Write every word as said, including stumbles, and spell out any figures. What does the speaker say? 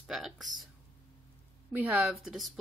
Specs. We have the display.